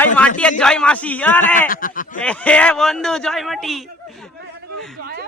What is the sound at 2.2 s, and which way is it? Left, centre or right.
A man's voice, centre.